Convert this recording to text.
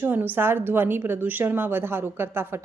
અનુસાર ધ્વનિ પ્રદૂષણમાં વધારો કરતા.